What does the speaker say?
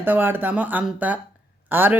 ఎంత వాడతామో అంత ఆరోగ్య.